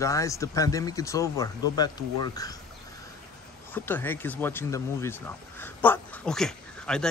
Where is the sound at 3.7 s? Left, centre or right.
Centre.